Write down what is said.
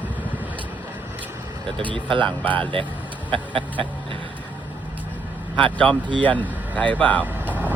แต่ตรงนี้ฝรั่งบานเลย หาดจอมเทียน ใช่เปล่า?